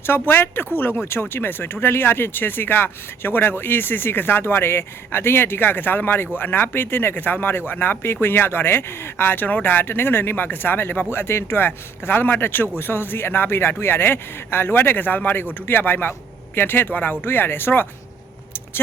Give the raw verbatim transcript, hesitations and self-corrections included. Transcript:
ဆိုတော့ပွဲတစ်ခုလုံးကိုခြုံကြည့်မယ်ဆိုရင် totally အဖြစ် Chelsea ကရုပ်ကတန်းကို A C C ကစားသွားတယ်။အသင်းရဲ့အဓိကကစားသမားတွေကိုအနားပေးတဲ့ကစားသမားတွေကိုအနားပေးခွင့်ရသွားတယ်။အာကျွန်တော်တို့ဒါတနင်္ဂနွေနေ့မှာကစားမဲ့လီဗာပူးအသင်းအတွက်ကစားသမားတချို့ကိုစောစောစီးအနားပေးတာတွေ့ရတယ်။အာလိုအပ်တဲ့ကစားသမားတွေကိုဒုတိယပိုင်းမှာပြန်ထည့်သွားတာကိုတွေ့ရတယ်။ဆိုတော့